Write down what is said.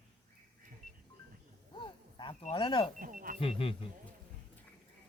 สามตัวแล้วเนอะ